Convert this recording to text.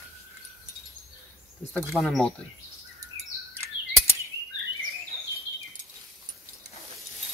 To jest tak zwany motyl.